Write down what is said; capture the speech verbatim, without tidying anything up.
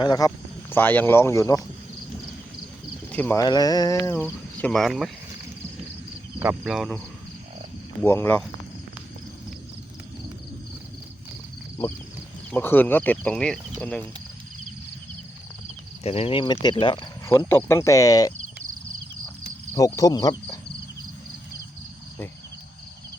แล้วครับสายยังร้องอยู่เนาะ ถึงที่หมายแล้วใช่หมานไหม กลับเราเนาะ บ่วงเรา เมื่อ เมื่อคืนก็ติดตรงนี้ตัวหนึ่ง แต่ในนี้ไม่ติดแล้ว ฝนตกตั้งแต่ หกทุ่มครับ นี่